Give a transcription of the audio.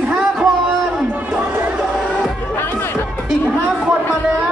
5 คน อีก 5 คนมาแล้ว